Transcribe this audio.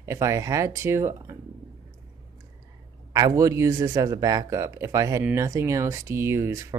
If I had to, I would use this as a backup. If I had nothing else to use for